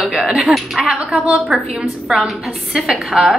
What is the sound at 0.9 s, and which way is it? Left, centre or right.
Speech, right.